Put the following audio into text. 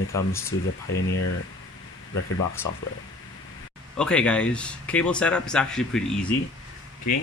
It comes to the Pioneer Rekordbox software. Okay guys, cable setup is actually pretty easy. Okay,